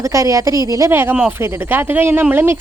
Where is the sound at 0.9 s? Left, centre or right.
Right.